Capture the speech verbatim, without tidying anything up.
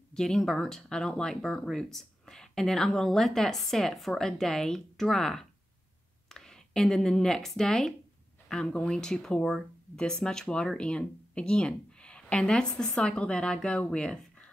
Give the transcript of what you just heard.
getting burnt. I don't like burnt roots. And then I'm gonna let that set for a day dry. And then the next day, I'm going to pour this much water in again. And that's the cycle that I go with.